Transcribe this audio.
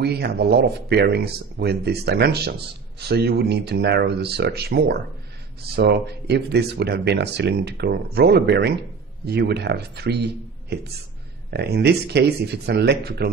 We have a lot of bearings with these dimensions, so you would need to narrow the search more. So if this would have been a cylindrical roller bearing, you would have 3 hits. In this case, if it's an electrical